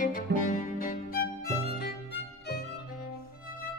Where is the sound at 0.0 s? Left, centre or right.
Left.